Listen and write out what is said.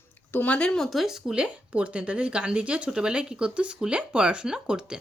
তোমাদের মতোই স্কুলে পড়তেন। তাদের গান্ধীজিও ছোটোবেলায় কী করতো? স্কুলে পড়াশোনা করতেন।